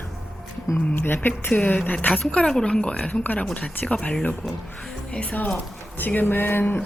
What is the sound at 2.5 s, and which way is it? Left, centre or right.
Speech, centre.